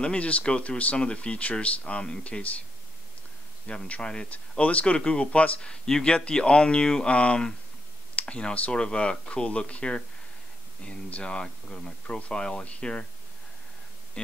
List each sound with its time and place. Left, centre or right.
0.0 s speech: left
3.6 s speech: left
4.3 s speech: left
4.9 s speech: left
7.1 s speech: left
14.2 s speech: left